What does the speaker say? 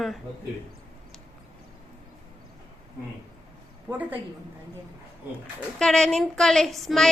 ಬರ್ತೀವಿ. ಫೋಟೋ ತೆಗಿ ಒಂದು ಹಂಗೆ. ಈ ಕಡೆ ನಿಂತ್ಕೊಳ್ಳಿ, ಸ್ಮೈಲ್.